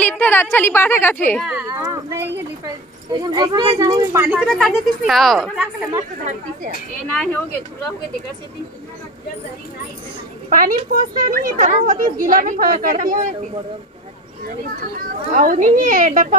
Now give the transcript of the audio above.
लिपथे त अच्छा लिपाथे कथे। पानी से कर देती। हाँ। ए ना हो गए, थोड़ा हो गए, देखा से। पानी में पोंछते नहीं, तब होती गीला में करती है। और नहीं है, डब्बा।